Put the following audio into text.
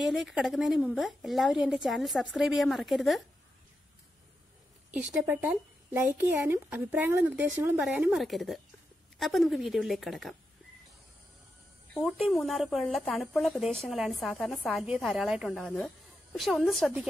വീഡിയോയിലേക്ക് കടക്കുന്നതിന് മുമ്പ് എല്ലാവരും എന്റെ ചാനൽ സബ്സ്ക്രൈബ് ചെയ്യാൻ മറക്കരുത്. ഇഷ്ടപ്പെട്ടാൽ ലൈക്ക് ചെയ്യാനും അഭിപ്രായങ്ങളും നിർദ്ദേശങ്ങളും പറയാനും മറക്കരുത്. അപ്പോൾ നമുക്ക് വീഡിയോയിലേക്ക് കടക്കാം. ഊട്ടി, മൂന്നാർ പോലുള്ള തണുപ്പുള്ള പ്രദേശങ്ങളാണ് സാധാരണ സാൽവിയ ധാരാളമായിട്ടുണ്ടാകുന്നത്. പക്ഷെ ഒന്ന് ശ്രദ്ധിക്കണം.